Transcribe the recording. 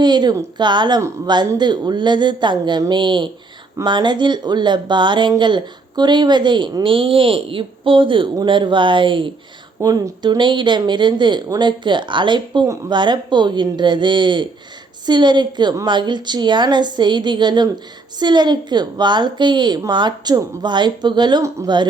நிறைவேறும் காலம் வந்து உள்ளது தங்கமே. மனதில் உள்ள பாரங்கள் குறைவதை நீயே இப்போது உணர்வாய். உன் துணையிடமிருந்து உனக்கு அழைப்பும் வரப்போகின்றது. சிலருக்கு மகிழ்ச்சியான செய்திகளும் சிலருக்கு வாழ்க்கையை மாற்றும் வாய்ப்புகளும் வரும்.